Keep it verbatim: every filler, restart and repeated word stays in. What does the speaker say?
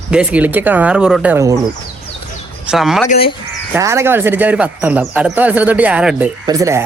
Guys, കിളിക്കൊക്കെ ആറ് പൊറോട്ട ഇറങ്ങുള്ളൂ. പക്ഷെ നമ്മളൊക്കെ ദേ, ഞാനൊക്കെ മത്സരിച്ച ഒരു പത്തെണ്ണം. അടുത്ത മത്സരം തൊട്ട് ഞാനുണ്ട്, മനസ്സിലായ?